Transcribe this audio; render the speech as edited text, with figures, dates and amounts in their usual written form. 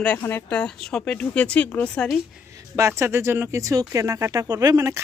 আমরা এখন একটা শপে ঢুকেছি, গ্রোসারি, বাচ্চাদের জন্য কিছু কেনাকাটা করবে, মানে।